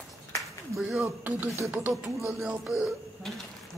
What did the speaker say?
भैया तू देखते पता तू ले यहाँ पे।